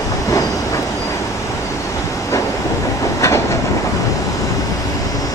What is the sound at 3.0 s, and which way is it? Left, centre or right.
Train, left.